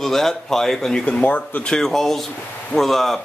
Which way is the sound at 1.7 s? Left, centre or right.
Centre.